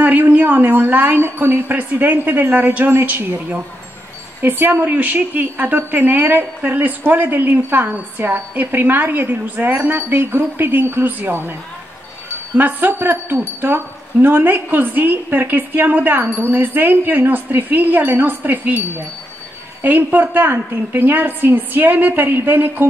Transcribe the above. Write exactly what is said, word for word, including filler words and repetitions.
Riunione online con il Presidente della Regione Cirio e siamo riusciti ad ottenere per le scuole dell'infanzia e primarie di Luserna dei gruppi di inclusione. Ma soprattutto non è così perché stiamo dando un esempio ai nostri figli e alle nostre figlie. È importante impegnarsi insieme per il bene comune.